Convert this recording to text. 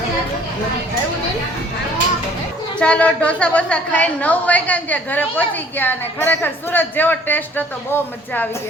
ચાલો, ઢોસા બોસા ખાઈ 9 વાગ્યા ને ત્યાં ઘરે પહોંચી ગયા અને ખરેખર સુરત જેવો ટેસ્ટ હતો, બહુ મજા આવી ગઈ.